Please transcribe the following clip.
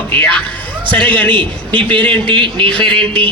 Yeah. సరే గాని నీ పేరేంటి? నీ పేరేంటి?